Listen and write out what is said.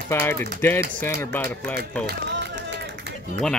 Fired to dead center by the flagpole. One